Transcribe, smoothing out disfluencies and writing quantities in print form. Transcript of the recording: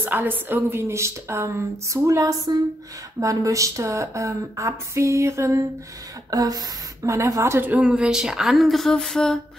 Alles irgendwie nicht zulassen, man möchte abwehren, man erwartet irgendwelche Angriffe.